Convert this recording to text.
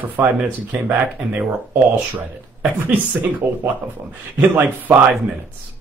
For 5 minutes and came back, and they were all shredded. Every single one of them in like 5 minutes.